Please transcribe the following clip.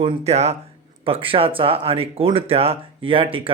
कोणत्या पक्षाचा आणि कोणत्या या ठिकाणी.